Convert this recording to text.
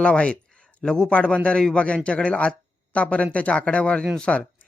आहेत. लघु पाटबंधारे विभाग यांच्याकडील आत्तापर्यंतच्या आकडेवारीनुसार.